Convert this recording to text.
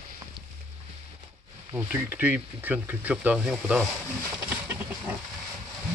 되게, 되게 귀엽다, 생각보다.